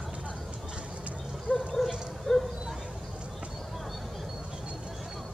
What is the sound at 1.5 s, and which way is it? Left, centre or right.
Dog, left.